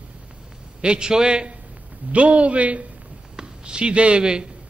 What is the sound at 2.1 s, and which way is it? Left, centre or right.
Speech, right.